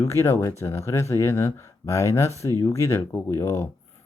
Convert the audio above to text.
6이라고 했잖아. 그래서 얘는 마이너스 6이 될 거고요.